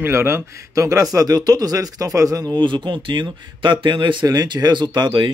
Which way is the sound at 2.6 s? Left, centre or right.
Right.